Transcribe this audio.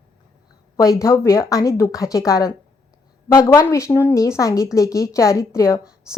वैधव्य आणि दुःखाचे कारण. भगवान विष्णूंनी सांगितले की चारित्र्य.